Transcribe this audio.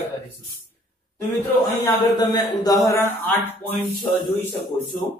કરીશું. તો મિત્રો, અહીં આગળ તમે ઉદાહરણ 8.6 જોઈ શકો છો.